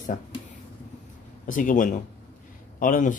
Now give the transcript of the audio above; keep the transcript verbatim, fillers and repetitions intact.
Está. Así que bueno, ahora nos